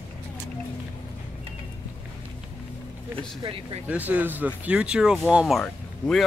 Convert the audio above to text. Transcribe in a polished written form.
This is pretty freaking This is the future of Walmart. We